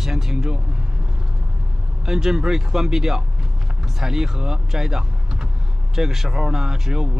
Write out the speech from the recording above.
先停住，Engine brake 关闭掉，踩离合摘档。这个时候呢，只有五。